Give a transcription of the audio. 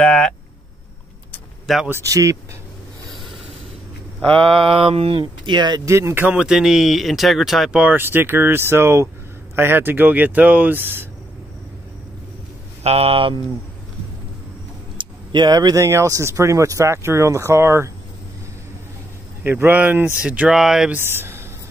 That was cheap. Yeah, it didn't come with any Integra Type R stickers, so I had to go get those. Yeah, everything else is pretty much factory on the car. It runs, it drives.